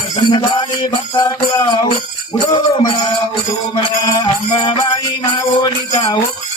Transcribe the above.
प्रसन्न झाली भक्ता कुळा हो, उदो म्हणा उदो म्हणा अंबाबाई माऊलीचा हो.